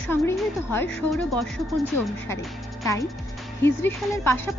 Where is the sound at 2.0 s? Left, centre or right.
Left.